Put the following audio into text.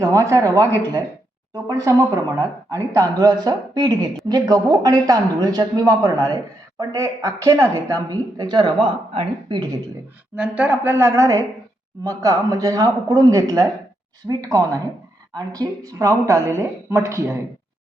गव्हाचा रवा घेतला आहे, तो पण समप्रमाणात, आणि तांदूळाचं पीठ घेतलं. म्हणजे गहू आणि तांदूळ ह्याच्यात मी वापरणार आहे, पण ते अख्खे न घेता मी त्याचा रवा आणि पीठ घेतले. नंतर आपल्याला लागणार आहे मका, म्हणजे हा उकडून घेतला आहे, स्वीट कॉर्न आहे, आणखी स्प्राऊट आलेले मटकी आहे.